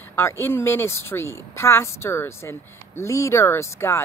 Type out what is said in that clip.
are in ministry, pastors and leaders, God.